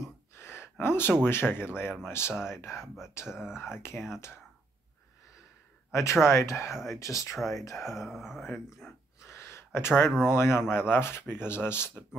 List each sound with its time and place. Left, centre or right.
0.4 s speech: left
3.3 s speech: centre
3.6 s speech: left
5.9 s a sound: left
6.2 s speech: left
7.7 s speech: centre
9.2 s a sound: left
10.2 s speech: left